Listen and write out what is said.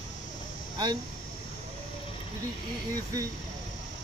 And it is the